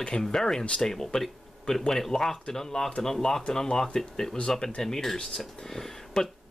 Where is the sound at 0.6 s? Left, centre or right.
Left.